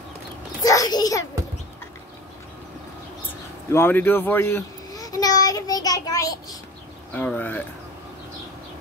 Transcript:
Sorry, everyone. You want me to do it for you? No, I think I got it. All right.